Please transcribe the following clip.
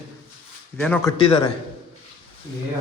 ಇದೇನೋ ಕಟ್ಟಿದ್ದಾರೆ.